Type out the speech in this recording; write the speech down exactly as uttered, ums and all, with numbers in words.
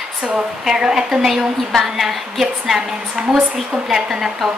So, pero eto na yung iba na gifts namin. So, mostly kumpleto na to.